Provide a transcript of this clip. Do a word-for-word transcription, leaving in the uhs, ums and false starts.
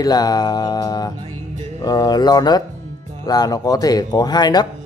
Là uh, lo nớt là nó có thể có hai nấc.